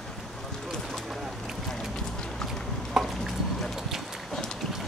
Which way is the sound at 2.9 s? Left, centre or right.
Centre.